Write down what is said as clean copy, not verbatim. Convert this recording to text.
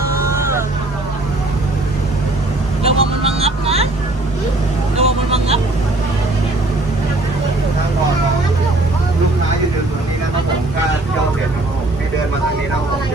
ระวังมันมางับนะ ระวังมันมางับ ทางออกของลูกค้าอยู่ตรงนี้นะครับผมถ้าเที่ยวเสร็จนะครับผมให้เดินมาทางนี้นะครับผม。